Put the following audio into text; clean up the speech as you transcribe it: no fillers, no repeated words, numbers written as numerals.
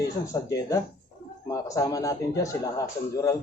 Sa Jeddah. Mga kasama natin dyan, sila Hassan Jural.